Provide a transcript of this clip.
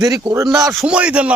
দেরি করেন না, সময় দেন না।